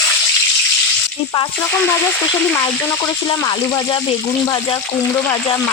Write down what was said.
এই 5 রকম ভাজা স্পেশালি মায়ের জন্য করেছিলাম, আলু ভাজা, বেগুন ভাজা, কুমড়ো ভাজা,